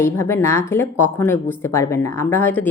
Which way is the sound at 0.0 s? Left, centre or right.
Centre.